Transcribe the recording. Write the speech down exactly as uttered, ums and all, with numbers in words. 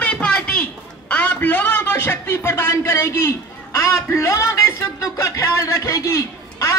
Party आप लोगों को शक्ति प्रदान करेगी, आप लोगों के सुख दुख का ख्याल रखेगी।